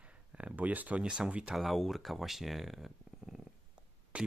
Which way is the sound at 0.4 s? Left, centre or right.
Right.